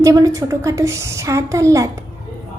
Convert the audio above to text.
জীবনে ছোটোখাটো স্বাদ আহ্লাদ।